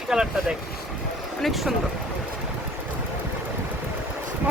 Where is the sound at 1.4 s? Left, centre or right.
Centre.